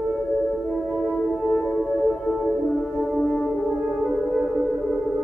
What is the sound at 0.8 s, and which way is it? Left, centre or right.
Music, centre.